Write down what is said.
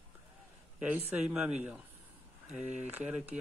E é isso aí, meu amigão. Quero aqui.